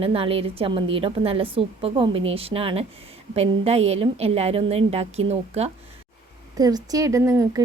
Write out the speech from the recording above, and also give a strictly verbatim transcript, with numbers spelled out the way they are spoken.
നാളികേര ചമ്മന്തിയുടെ ഒപ്പം നല്ല സൂപ്പർ കോമ്പിനേഷനാണ്. അപ്പോൾ എന്തായാലും എല്ലാവരും ഒന്ന് ഉണ്ടാക്കി നോക്കുക. തീർച്ചയായിട്ടും നിങ്ങൾക്ക്.